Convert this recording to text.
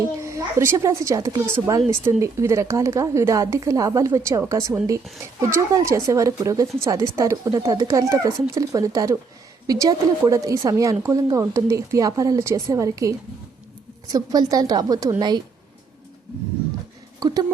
వృషభ రాశి జాతకులకు శుభాలను ఇస్తుంది. వివిధ రకాలుగా వివిధ ఆర్థిక లాభాలు వచ్చే అవకాశం ఉంది. ఉద్యోగాలు చేసేవారు పురోగతిని సాధిస్తారు. ఉన్నత అధికారులతో ప్రశంసలు పొందుతారు. విద్యార్థులు కూడా ఈ సమయం అనుకూలంగా ఉంటుంది. వ్యాపారాలు చేసేవారికి శుభ ఫలితాలు రాబోతున్నాయి. కుటుంబ.